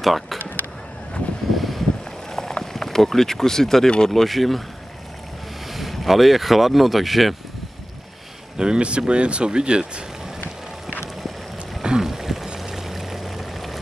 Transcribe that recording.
Tak. Pokličku si tady odložím, ale je chladno, takže nevím, jestli bude něco vidět.